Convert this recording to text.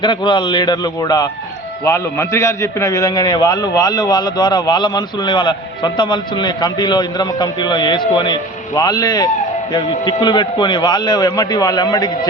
అగ్రకులాల లీడర్లు కూడా వాళ్ళు మంత్రి గారు చెప్పిన విధంగానే వాళ్ళు వాళ్ళ ద్వారా వాళ్ళ మనుషుల్ని, వాళ్ళ సొంత మనుషుల్ని కమిటీలో, ఇందిరమ్మ కమిటీలో వేసుకొని వాళ్ళే టిక్కులు పెట్టుకొని వాళ్ళే వాళ్ళ ఎమ్మటి.